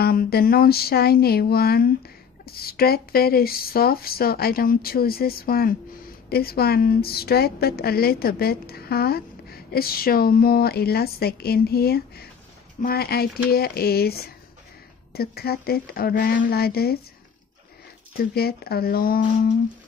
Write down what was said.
The non-shiny one stretch very soft, so I don't choose this one. This one stretch but a little bit hard. It show more elastic in here. My idea is to cut it around like this to get a long.